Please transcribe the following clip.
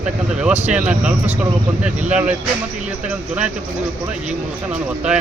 ಇರ್ತಕ್ಕಂಥ ವ್ಯವಸ್ಥೆಯನ್ನು ಕಲ್ಪಿಸ್ಕೊಡ್ಬೇಕು ಅಂತ ಜಿಲ್ಲಾಡಳಿತಕ್ಕೆ ಮತ್ತು ಇಲ್ಲಿರ್ತಕ್ಕಂಥ ಚುನಾಯಿತ ಪ್ರತಿನಿಧಿಗಳು ಕೂಡ ಈ ಮೂಲಕ ನಾನು ಒತ್ತಾಯ.